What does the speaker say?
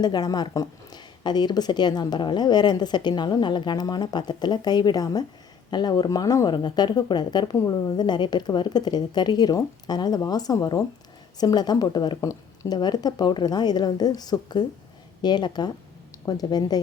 வந்து கனமாக இருக்கணும். அது இரும்பு சட்டியாக இருந்தாலும் பரவாயில்ல, வேறு எந்த சட்டினாலும் நல்லா கனமான பாத்திரத்தில் கைவிடாமல் நல்லா ஒரு மணம் வருங்க. கருகக்கூடாது. கருப்பு உளுந்து வந்து நிறைய பேருக்கு வறுக்க தெரியாது, கருகிரும். அதனால் அந்த வாசம் வரும். சிம்மில் தான் போட்டு வறுக்கணும். இந்த வறுத்த பவுட்ரு தான் இதில் வந்து சுக்கு, ஏலக்காய், கொஞ்சம் வெந்தயம்.